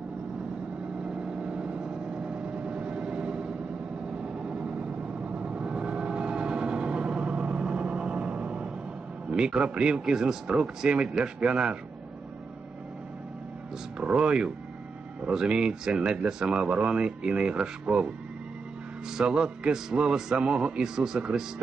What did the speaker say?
Мікроплівки з інструкціями для шпіонажу. Зброю, розуміється, не для самооборони і не іграшкову. Солодке слово самого Ісуса Христа.